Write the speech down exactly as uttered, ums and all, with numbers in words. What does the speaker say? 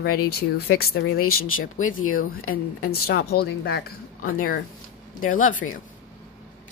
Ready to fix the relationship with you and, and stop holding back on their, their love for you.